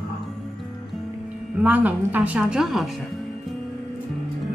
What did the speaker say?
妈呢，我们大虾真好吃。